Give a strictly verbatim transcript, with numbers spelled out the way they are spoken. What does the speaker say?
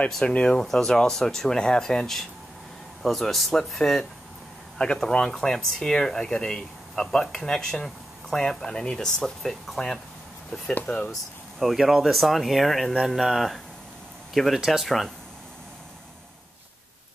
Pipes are new. Those are also two and a half inch. Those are a slip fit. I got the wrong clamps here. I got a, a butt connection clamp, and I need a slip fit clamp to fit those. But we get all this on here and then uh, give it a test run.